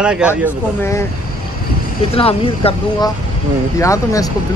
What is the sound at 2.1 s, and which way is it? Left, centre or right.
Speech, centre.